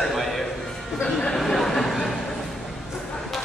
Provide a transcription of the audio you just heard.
In my ear.